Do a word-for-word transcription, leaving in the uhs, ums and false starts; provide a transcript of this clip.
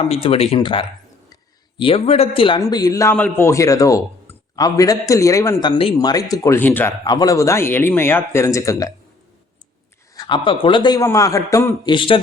ஆரம்பித்து விடுகின்றார். எவ்விடத்தில் அன்பு இல்லாமல் போகிறதோ அவ்விடத்தில் இறைவன் தன்னை மறைத்துக் கொள்கின்றார். அவ்வளவுதான், எளிமையா தெரிஞ்சுக்கங்க. அப்ப குலதெய்வமாகட்டும் இஷ்ட.